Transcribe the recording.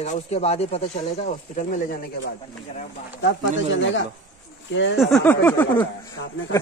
उसके बाद ही पता चलेगा, हॉस्पिटल में ले जाने के बाद तब पता चलेगा कि सांप ने।